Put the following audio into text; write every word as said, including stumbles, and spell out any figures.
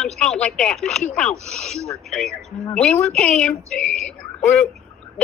Count like that. Two counts. You were paying. We were paying. We're,